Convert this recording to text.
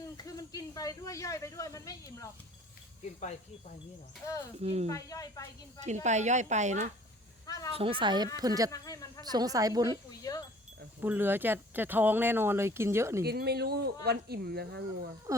คือมันกินไปด้วยย่อยไปด้วยมันไม่อิ่มหรอก กินไปขี้ไปนี่เหรอ เออกินไปย่อยไปกินไป กินไปย่อยไปเนาะ ถ้าเรา สงสัยเพิ่นจะ ให้มันเท่าไหร่ สงสัยบุญ ปุ๋ยเยอะ บุญเหลือจะท้องแน่นอนเลยกินเยอะนี่ กินไม่รู้วันอิ่มนะคะงัว